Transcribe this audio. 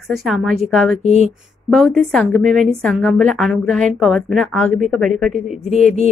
සමාජිකාවකි. බෞද්ධ සංගමය වැනි සංගම්වල අනුග්‍රහයෙන් පවත්වන ආගමික වැඩ කටයුතු ඉදිරියේදී.